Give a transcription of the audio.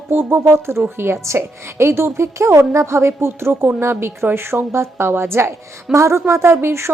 পূর্ববৎ রহিয়াছে। এই দুর্ভিক্ষে অন্যাভাবে পুত্র কন্যা বিক্রয় সংবাদ পাওয়া যায়। ভারত মাতার বীর।